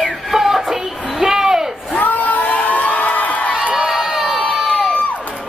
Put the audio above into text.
In 40 years!